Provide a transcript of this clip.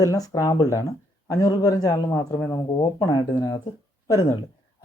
ഇതെല്ലാം സ്ക്രാമ്പിൾഡ് ആണ്. 500-ൽ പരം ചാനൽ മാത്രമേ നമുക്ക് ഓപ്പൺ ആയിട്ട് ഇതിനകത്ത് വരുന്നുള്ളൂ.